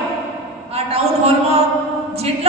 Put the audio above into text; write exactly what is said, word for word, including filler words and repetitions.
આ ટાઉન હોલમાં જેટલા.